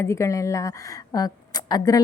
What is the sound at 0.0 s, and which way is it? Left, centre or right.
A woman's voice, centre.